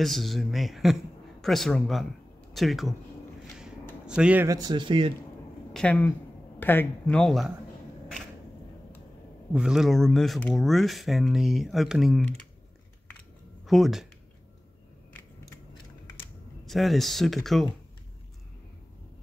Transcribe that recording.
There's the zoom there. Press the wrong button. Typical. So yeah, that's the Fiat Campagnola with a little removable roof and the opening hood. So that is super cool.